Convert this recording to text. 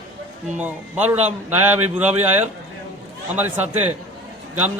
મારું નામ ડાયાભાઈ ભુરાભાઈ આયર. અમારી સાથે ગામના.